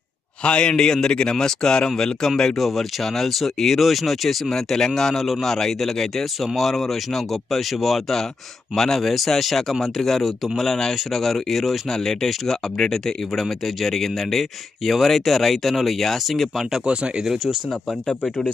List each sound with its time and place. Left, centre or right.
0.4 s a man's voice: left; by 16.8 s centre
16.8 s speech: right
17.2 s speech: centre
17.8 s a man's voice: centre